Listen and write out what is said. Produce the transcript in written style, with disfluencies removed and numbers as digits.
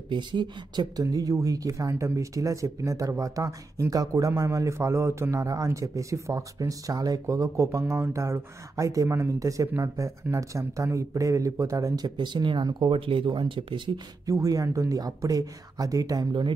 చెప్పేసి చెప్తుంది యూహీకి. Phantom beast ఇలా చెప్పిన తర్వాత ఇంకా కూడా మనల్ని ఫాలో అవుతున్నారా అని చెప్పేసి ఫాక్స్ ప్రిన్స్ చాలా ఎక్కువగా కోపంగా ఉంటాడు. అయితే మనం ఇంతసేపు నడిచాం, తను ఇప్పుడే వెళ్ళిపోతాడని చెప్పేసి నేను అనుకోవట్లేదు అని చెప్పేసి యూహీ అంటుంది. అప్పుడే అదే టైంలోనే.